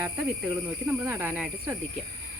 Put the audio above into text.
വിത്തുകൾ നോക്കി നമ്മൾ നടാനായിട്ട് ശ്രദ്ധിക്കുക.